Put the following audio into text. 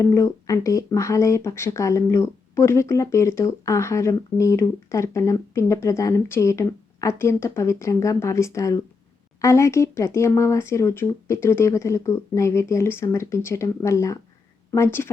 అంటే మహాలయ పక్షకాలంలో పూర్వీకుల పేరుతో ఆహారం, నీరు, తర్పణం, పిండ ప్రదానం చేయటం అత్యంత పవిత్రంగా భావిస్తారు. అలాగే ప్రతి అమావాస్య రోజు పితృదేవతలకు నైవేద్యాలు సమర్పించటం వల్ల మంచి.